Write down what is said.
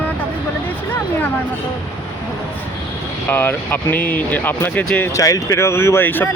Topic বলে দিয়েছিল, আমি আমার মতো বলেছি। আর আপনাকে যে চাইল্ড পেডাগজি বা এইসব।